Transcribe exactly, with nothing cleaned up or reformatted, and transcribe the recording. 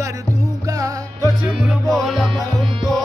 कर दूंगा। तो शिमर बोला मैं उनको।